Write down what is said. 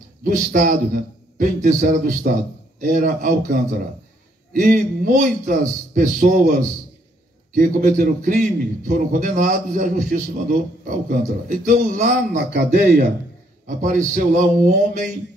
Do Estado, né? Penitenciária do Estado, era Alcântara. E muitas pessoas que cometeram crime foram condenados e a justiça mandou para Alcântara. Então, lá na cadeia, apareceu lá um homem.